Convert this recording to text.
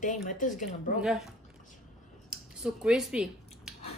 Dang, my is gonna bro. Yeah. So crispy.